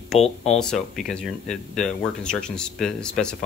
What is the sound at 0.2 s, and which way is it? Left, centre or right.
Speech, centre.